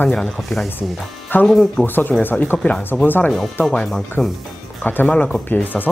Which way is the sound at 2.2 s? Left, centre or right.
Left.